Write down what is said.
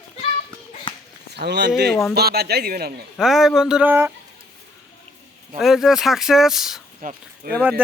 সালমান। বাজাই দিবেন আপনি। এই বন্ধুরা, এই যে সাকসেস। এবার।